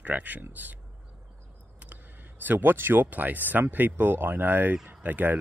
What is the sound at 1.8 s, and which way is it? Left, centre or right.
Speech, right.